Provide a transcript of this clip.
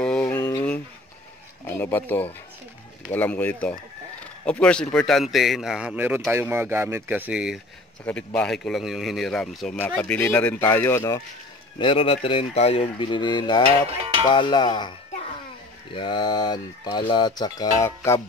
Ano ba to? Hindi ko alam ko ito. Of course, importante na meron tayong mga gamit kasi sa kapitbahay ko lang yung hiniram. So makabili na rin tayo, no? Meron na rin tayong binili na pala. Yan, pala tsaka.